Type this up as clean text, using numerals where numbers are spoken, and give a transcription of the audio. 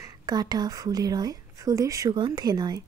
কাঁটা ফুলে রয়, ফুলের সুগন্ধে নয়।